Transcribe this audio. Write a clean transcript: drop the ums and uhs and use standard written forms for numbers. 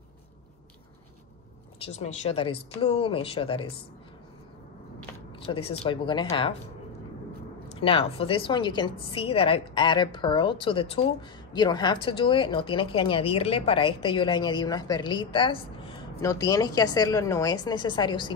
Just make sure that it's glue, make sure that it's... So this is what we're gonna have. Now, for this one, you can see that I added pearl to the two. You don't have to do it. No tienes que añadirle. Para este yo le añadí unas perlitas. No tienes que hacerlo. No es necesario. Si